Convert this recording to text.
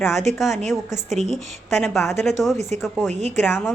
రాధిక అనే ఒక స్త్రీ తన బాధలతో విసిగిపోయి గ్రామం.